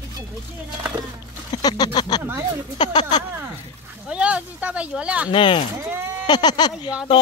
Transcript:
Nè.